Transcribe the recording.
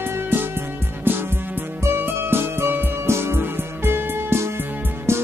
(no speech)